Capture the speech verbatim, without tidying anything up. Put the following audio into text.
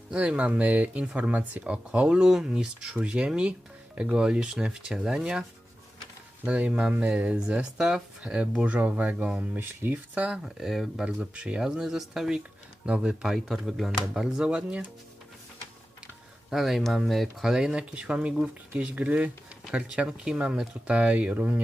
Dalej mamy informacje o Cole'u, mistrzu ziemi, jego liczne wcielenia. Dalej mamy zestaw e, burzowego myśliwca, e, bardzo przyjazny zestawik. Nowy Pythor wygląda bardzo ładnie. Dalej mamy kolejne jakieś łamigłówki, jakieś gry, karcianki. Mamy tutaj również